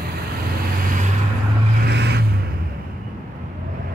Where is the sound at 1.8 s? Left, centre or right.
Right.